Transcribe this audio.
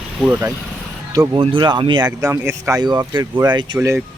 পুরোটাই। তো বন্ধুরা, আমি একদম স্কাই ওয়াকের গোড়ায় চলে